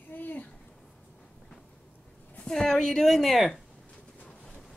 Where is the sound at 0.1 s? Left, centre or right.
Left.